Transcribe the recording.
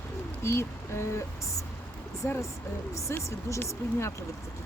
І зараз Всесвіт дуже сприйнятливий до таких.